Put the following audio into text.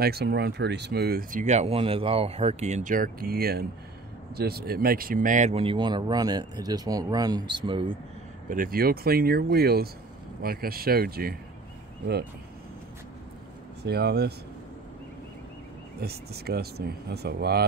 Makes them run pretty smooth. If you got one that's all herky and jerky and just it makes you mad when you want to run it, it just won't run smooth. But if you'll clean your wheels like I showed you, look, see all this? That's disgusting. That's a lot